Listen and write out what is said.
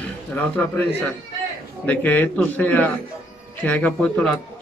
De la otra prensa, de que esto sea, que haya puesto la